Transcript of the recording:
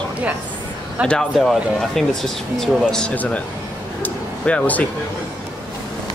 Yes. I doubt there are though. I think it's just the two of us, isn't it? But yeah, we'll see.